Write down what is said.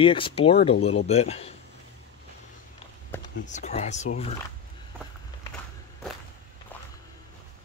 We explored a little bit. Let's cross over.